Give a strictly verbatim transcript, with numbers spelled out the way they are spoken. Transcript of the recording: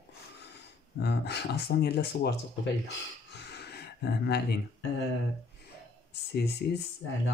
آه، أصلا يلا صورته قبيلة. آه، ما علينا. آه، C six على.